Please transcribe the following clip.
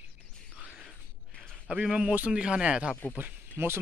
अभी मैं मौसम दिखाने आया था आपको ऊपर, मौसम।